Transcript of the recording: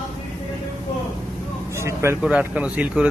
Seat pile করে আটকানো, seal করে।